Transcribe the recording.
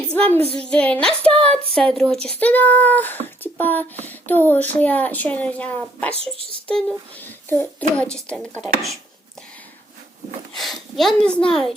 З вами завжди Настя, це друга частина, типа того, що я щойно зняла першу частину, то друга частина, коротше. Я не знаю,